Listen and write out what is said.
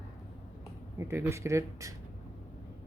এটা 21 ক্যারেট।